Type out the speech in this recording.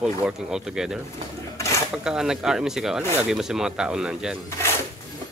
Working all together. So kapag ka nag-RMC ka, anong gagawin mo sa mga tao nandyan?